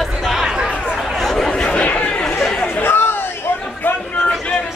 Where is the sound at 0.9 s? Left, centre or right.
Centre.